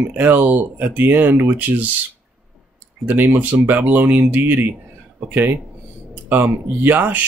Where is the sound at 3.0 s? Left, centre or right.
Right.